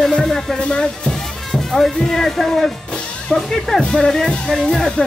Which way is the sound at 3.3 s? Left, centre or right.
Centre.